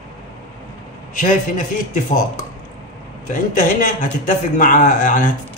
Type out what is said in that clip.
شايف هنا في اتفاق، فانت هنا هتتفق مع يعني.